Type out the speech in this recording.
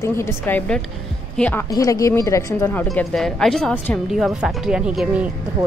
He described it. He like gave me directions on how to get there. I just asked him, do you have a factory? And he gave me the whole